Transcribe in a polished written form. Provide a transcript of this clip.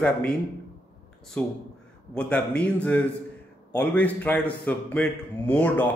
That mean? So what that means is always try to submit more documents.